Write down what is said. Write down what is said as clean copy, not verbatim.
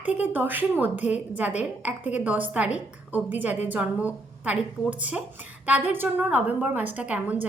থেকে 10-এর মধ্যে যাদের 1 থেকে 10 তারিখ অবধি যাদের জন্ম তারিখ পড়ছে, তাদের জন্য নভেম্বর মাসটা কেমন।